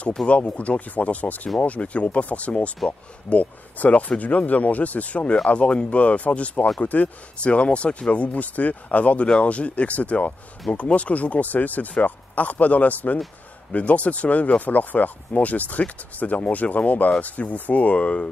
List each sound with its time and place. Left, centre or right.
0.2 s speech: centre
0.6 s speech: left